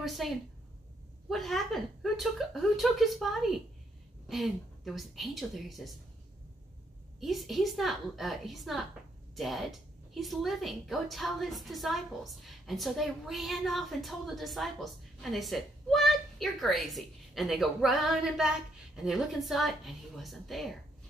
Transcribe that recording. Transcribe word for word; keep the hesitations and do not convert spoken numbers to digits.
Were saying, what happened? Who took, who took his body? And there was an angel there. He says, he's, he's not, uh, he's not dead. He's living. Go tell his disciples. And so they ran off and told the disciples. And they said, what? You're crazy. And they go running back and they look inside and he wasn't there.